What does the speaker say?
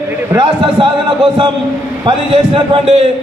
రాష్ట్ర సాధన కోసం పనిచేసినటువంటి.